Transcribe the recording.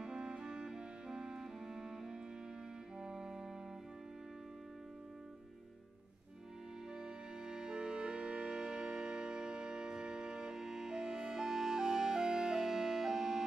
(no speech)